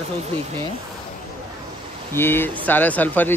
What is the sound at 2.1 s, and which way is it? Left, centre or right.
Speech, centre.